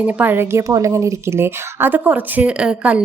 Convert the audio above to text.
പഴകിയ പോലെ ഇങ്ങനെ ഇരിക്കില്ലേ, അത് കുറച്ച് കല്ല്.